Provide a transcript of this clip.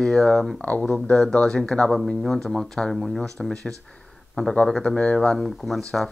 I el grup de la gent que anava amb Minyons, amb el Xavi Muñoz, també així, me'n recordo que també van començar a